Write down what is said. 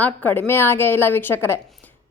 ಕಡಿಮೆ ಆಗೇ ಇಲ್ಲ ವೀಕ್ಷಕರೇ.